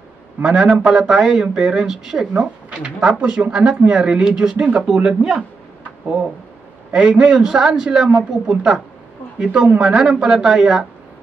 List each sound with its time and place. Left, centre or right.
0.4 s speech: centre
6.9 s speech: centre